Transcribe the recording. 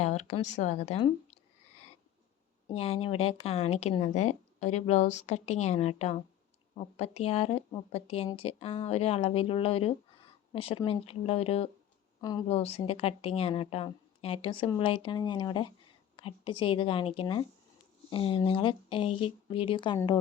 എല്ലാവർക്കും സ്വാഗതം. ഞാനിവിടെ കാണിക്കുന്നത് ഒരു ബ്ലൗസ് കട്ടിംഗ് ആണ് കേട്ടോ. 36 35 ആ ഒരു അളവിലുള്ള ഒരു മെഷർമെൻറ്റിലുള്ള ഒരു ബ്ലൗസിന്റെ കട്ടിംഗ് ആണ് കേട്ടോ. ഏറ്റവും സിമ്പിളായിട്ടാണ് ഞാനിവിടെ കട്ട് ചെയ്ത് കാണിക്കുന്നത്. നിങ്ങൾ ഈ വീഡിയോ കണ്ടോളൂ.